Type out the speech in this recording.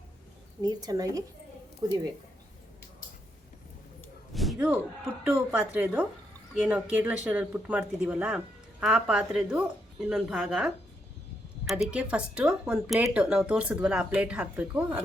ನೀರು ಚೆನ್ನಾಗಿ ಕುದಿಬೇಕು. ಇದು ಪುಟ್ಟು ಪಾತ್ರೆದು, ಏನೋ ಕೇರಳ ಸ್ಟೈಲಲ್ಲಿ ಪುಟ್ಟು ಮಾಡ್ತಿದ್ದೀವಲ್ಲ, ಆ ಪಾತ್ರೆದು ಇನ್ನೊಂದು ಭಾಗ. ಅದಕ್ಕೆ ಫಸ್ಟು ಒಂದು ಪ್ಲೇಟು ನಾವು ತೋರಿಸಿದ್ವಲ್ಲ, ಆ ಪ್ಲೇಟ್ ಹಾಕಬೇಕು.